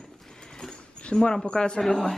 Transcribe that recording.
Što moram pokazati sad ljudima.